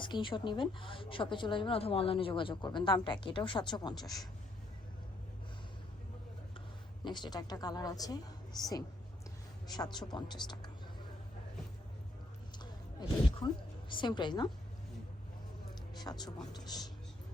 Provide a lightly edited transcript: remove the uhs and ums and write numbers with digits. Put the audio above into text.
Screenshot নেবেন, শপে চলে আসবেন অথবা অনলাইনে যোগাযোগ করবেন। দামটা একই, এটাও 750। নেক্সট এটা একটা কালার আছে, সেম 750 টাকা। এটা দেখুন, সেম প্রাইস না? 750।